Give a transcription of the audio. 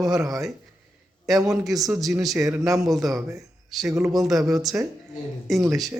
ব্যবহার হয় এমন কিছু জিনিসের নাম বলতে হবে, সেগুলো বলতে হবে হচ্ছে ইংলিশে।